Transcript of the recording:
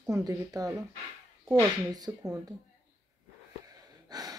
Секунди вітала. Кожної секунди.